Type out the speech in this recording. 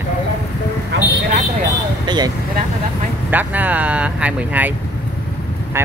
Không, cái đát đó kìa. Cái gì? Cái đát nó đát mấy? Đát nó 212.